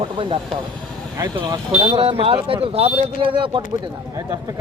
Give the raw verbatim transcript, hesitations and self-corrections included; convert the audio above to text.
ಕೊಟ್ಟು ಬಂದು ಹತ್ತು ಸಾವಿರ. ಆಯ್ತು, ಅಷ್ಟು. ಅಂದ್ರೆ ಮಾಡ್ಕೈತಿ ಸಾಬ್ರ ಎದುರು ಹೇಳಿದ್ರೆ ಕೊಟ್ಬಿಟ್ಟೆ ನಾನು. ಆಯ್ತು, ಅಷ್ಟು.